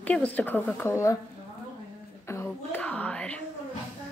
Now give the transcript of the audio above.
Give us the Coca-Cola. Oh, God.